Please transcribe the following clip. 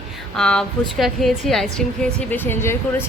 ফুচকা খেয়েছি, আইসক্রিম খেয়েছি, বেশ এনজয় করেছি।